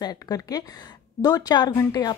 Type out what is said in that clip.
Set करके 2-4 घंटे आप।